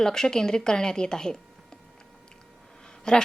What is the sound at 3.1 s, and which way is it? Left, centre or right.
Speech, centre.